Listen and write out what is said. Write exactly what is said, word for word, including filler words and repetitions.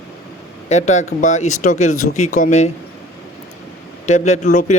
Attack বা স্ট্রোকের ঝুঁকি কমে। ট্যাবলেট লোপিরা।